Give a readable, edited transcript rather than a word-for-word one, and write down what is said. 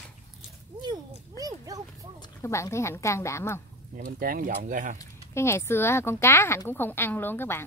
Các bạn thấy Hạnh can đảm không? Nghe bánh tráng giòn ghê ha. Cái ngày xưa con cá Hạnh cũng không ăn luôn các bạn.